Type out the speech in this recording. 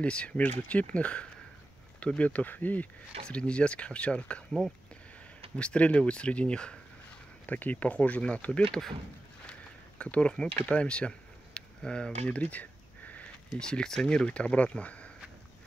Междутипных тобетов и среднеазиатских овчарок. Но выстреливают среди них такие похожие на тобетов, которых мы пытаемся внедрить и селекционировать обратно.